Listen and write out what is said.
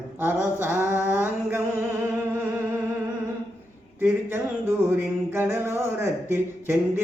அரசாங்கம். திருச்செந்தூரின் கடலோரத்தில் செந்தில்.